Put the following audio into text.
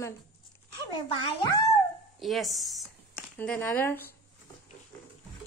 Happy Bio. Yes. And then others?